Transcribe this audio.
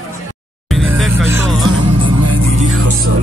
Miniteca y todo, ¿eh?